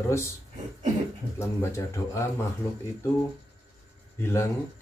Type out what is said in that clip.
Terus setelah membaca doa, makhluk itu bilang.